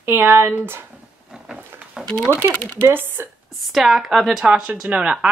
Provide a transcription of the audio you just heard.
And look at this stack of Natasha Denona.